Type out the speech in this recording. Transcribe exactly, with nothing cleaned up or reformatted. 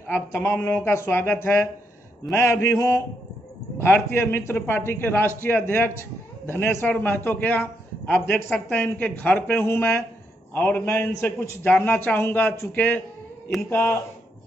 आप तमाम लोगों का स्वागत है। मैं अभी हूँ भारतीय मित्र पार्टी के राष्ट्रीय अध्यक्ष धनेश्वर महतो के यहाँ। आप देख सकते हैं इनके घर पे हूँ मैं, और मैं इनसे कुछ जानना चाहूँगा, चूँकि इनका।